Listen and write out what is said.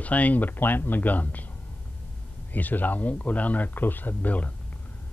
Thing but planting the guns. He says, I won't go down there close to that building.